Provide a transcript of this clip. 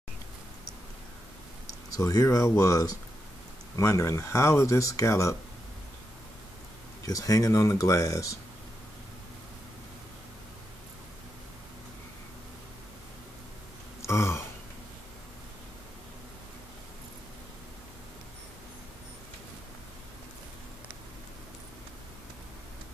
So here I was wondering, how is this scallop just hanging on the glass? Oh.